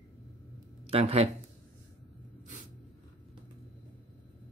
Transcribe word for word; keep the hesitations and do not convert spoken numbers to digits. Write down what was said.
Tăng thêm.